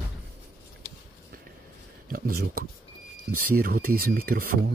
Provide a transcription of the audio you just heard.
Ja, dat is ook zeer goed deze microfoon.